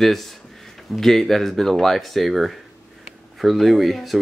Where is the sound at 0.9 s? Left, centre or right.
Centre.